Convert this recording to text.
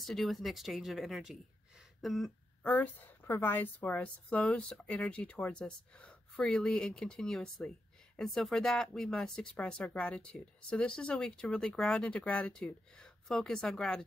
To do with an exchange of energy. The earth provides for us, flows energy towards us freely and continuously. And so for that, we must express our gratitude. So this is a week to really ground into gratitude, focus on gratitude.